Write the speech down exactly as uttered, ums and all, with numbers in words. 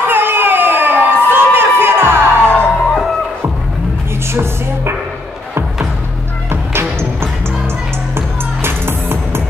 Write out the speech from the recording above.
Суперфинал! Ничего себе!